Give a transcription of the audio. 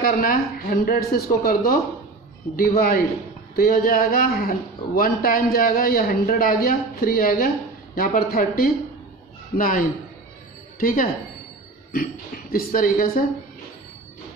करना है, 100 से इसको कर दो डिवाइड, तो ये हो जाएगा 1 टाइम जाएगा, ये 100 आ गया, 3 आ गया, यहाँ पर 39, ठीक है, इस तरीके से।